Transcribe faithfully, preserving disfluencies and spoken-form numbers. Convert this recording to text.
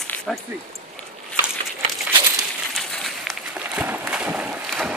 Taxi.